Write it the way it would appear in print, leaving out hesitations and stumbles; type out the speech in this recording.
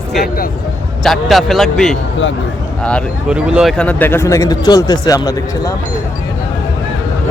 আজকে? চারটা ফেলাকবি। আর গরুগুলো এখানে দেখাশোনা কিন্তু চলতেছে, আমরা দেখছিলাম।